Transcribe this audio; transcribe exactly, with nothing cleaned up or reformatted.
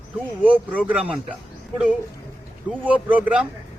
Two ఓ programme అంట. ఇప్పుడు two ఓ programme.